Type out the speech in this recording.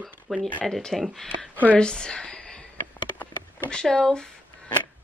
when you're editing. Of course, bookshelf.